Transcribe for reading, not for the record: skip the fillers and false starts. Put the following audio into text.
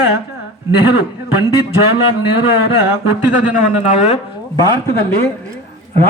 ನೆಹರು, ಪಂಡಿತ್ ಜವಾಹರ್ಲಾಲ್ ನೆಹರು ಅವರ ಹುಟ್ಟಿದ ದಿನವನ್ನು ನಾವು ಭಾರತದಲ್ಲಿ.